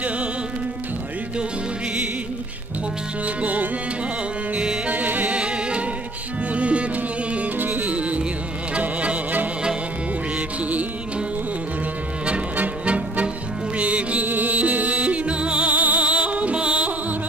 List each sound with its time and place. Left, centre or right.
4.6 s music: right
4.9 s music: right
5.3 s music: right
7.5 s music: right
12.5 s music: right